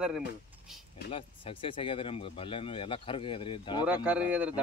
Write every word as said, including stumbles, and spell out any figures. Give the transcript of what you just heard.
ನಿಮಗೆ? ಎಲ್ಲ ಸಕ್ಸಸ್ ಆಗ್ಯದ್ರಿ ನಮ್ಗೆ. ಬಲ್ಲೆನ ಎಲ್ಲ ಕರ್ಗ ಆಗ್ಯದ್ರಿ. ಪೂರಾ ಕರ್ಗ.